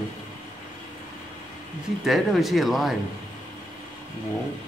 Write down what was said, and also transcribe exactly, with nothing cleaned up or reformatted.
Is he dead or is he alive? Whoa.